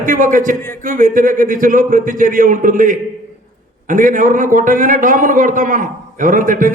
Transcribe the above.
ప్రతి ఒక్క చర్యకు వ్యతిరేక దిశలో ప్రతి చర్య ఉంటుంది. అందుకని ఎవరన్నా కొట్టంగానే డామును కొడతాం మనం, ఎవరన్నా తిట్టంగానే.